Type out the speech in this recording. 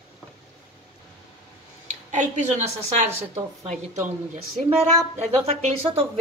Ελπίζω να σας άρεσε το φαγητό μου για σήμερα. Εδώ θα κλείσω το